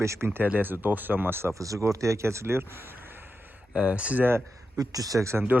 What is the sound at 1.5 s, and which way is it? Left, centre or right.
Speech, right.